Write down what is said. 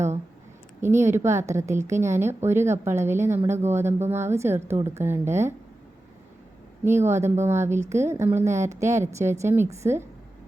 ഇനി ഒരു പാത്രത്തിലേക്ക് ഞാൻ ഒരു കപ്പ് അളവിൽ നമ്മുടെ ഗോതമ്പ് മാവ് ചേർത്ത് കൊടുക്കുന്നുണ്ട്. ഇനി ഗോതമ്പ് മാവിലേക്ക് നമ്മൾ നേരത്തെ അരച്ച് വെച്ച മിക്സ്.